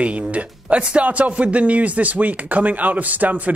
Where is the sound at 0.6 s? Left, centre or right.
Right.